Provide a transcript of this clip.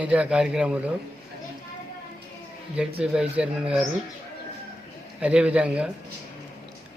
కార్యక్రమంలో ZP vice chairman గారు, అదేవిధంగా.